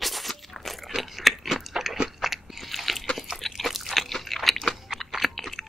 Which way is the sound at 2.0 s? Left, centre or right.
Centre.